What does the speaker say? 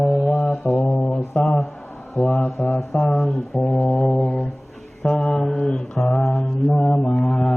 วะโต สาวกสังโฆ สังฆัง นะมา